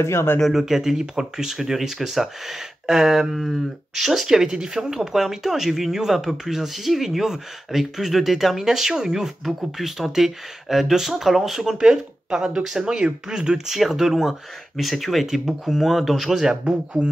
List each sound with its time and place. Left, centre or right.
0.5 s speech: centre
9.4 s speech: centre
11.8 s speech: centre
13.7 s speech: centre
14.8 s speech: centre